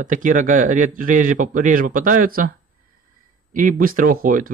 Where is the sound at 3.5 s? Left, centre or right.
Right.